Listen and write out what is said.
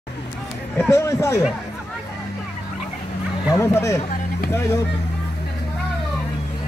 Este es un ensayo. Vamos a ver. Ensayo.